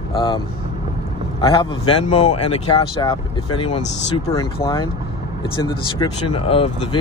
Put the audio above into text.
I have a Venmo and a Cash App if anyone's super inclined. It's in the description of the video.